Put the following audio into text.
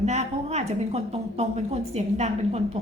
หน้าเขาก็อาจจะเป็นคนตรงๆ เป็นคนเสียงดัง เป็นคนโผ